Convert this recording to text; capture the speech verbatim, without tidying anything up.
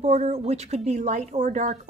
Border, which could be light or dark.